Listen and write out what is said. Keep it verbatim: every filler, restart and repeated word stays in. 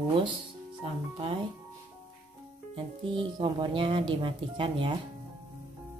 Terus sampai nanti kompornya dimatikan ya.